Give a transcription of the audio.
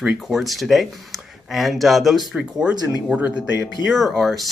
Three chords today. And those three chords, in the order that they appear, are